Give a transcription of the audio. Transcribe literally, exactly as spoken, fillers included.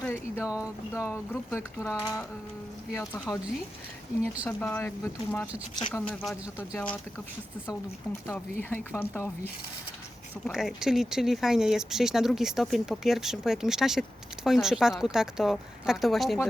I do, do grupy, która y, wie, o co chodzi i nie trzeba jakby tłumaczyć i przekonywać, że to działa, tylko wszyscy są dwupunktowi i kwantowi. Super. Okej, czyli, czyli fajnie jest przyjść na drugi stopień po pierwszym, po jakimś czasie. W Twoim przypadku Też, tak. tak to, tak to właśnie Po.